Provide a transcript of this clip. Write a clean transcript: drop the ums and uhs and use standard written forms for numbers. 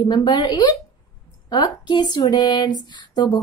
Remember it? Okay students, तो।